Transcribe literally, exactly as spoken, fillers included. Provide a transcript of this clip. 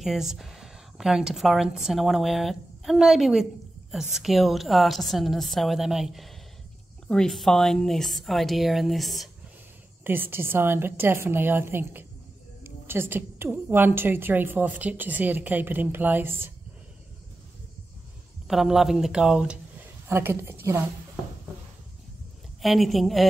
Because I'm going to Florence and I want to wear it. And maybe with a skilled artisan and a sewer, they may refine this idea and this this design. But definitely, I think just to, one, two, three, four stitches here to keep it in place. But I'm loving the gold. And I could, you know, anything.